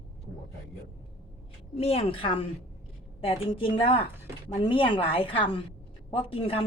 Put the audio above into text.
ถั่วใส่เยอะ เมี่ยงคำ แต่จริงๆแล้วอ่ะมันเมี่ยงหลายคำเพราะกินคำ